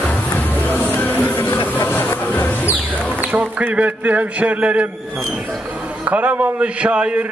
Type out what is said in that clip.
Çok kıymetli hemşerilerim, Karamanlı şair.